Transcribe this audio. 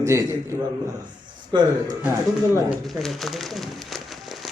জি জি। একটু বাড়লো, স্কোয়ার হয়ে গেল। হ্যাঁ। সুন্দর লাগে।